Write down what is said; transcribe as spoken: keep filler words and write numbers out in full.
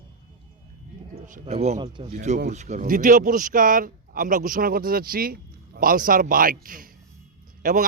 এবং দ্বিতীয় পুরস্কার হবে। দ্বিতীয় পুরস্কার আমরা ঘোষণা করতে যাচ্ছি পালসার বাইক এবং।